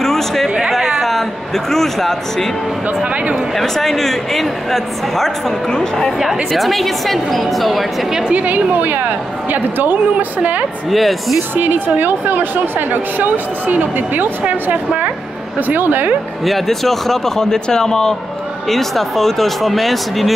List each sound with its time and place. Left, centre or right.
0.0 s a sound: centre
1.0 s speech: centre
3.5 s speech: centre
8.3 s speech: right
10.9 s speech: centre
11.5 s speech: right
15.6 s speech: right
16.4 s speech: centre